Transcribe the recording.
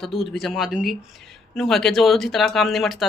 दूध भी जमा दूंगी। न्यू है के जो जितना काम निमटता।